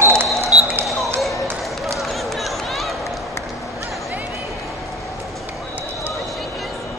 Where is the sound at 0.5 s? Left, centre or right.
Centre.